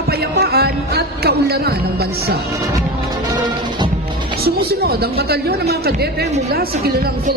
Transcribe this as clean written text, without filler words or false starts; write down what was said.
Kapayapaan at kaunlaran ng bansa. Sumusunod ang batalyon ng mga kadete mula sa kilalang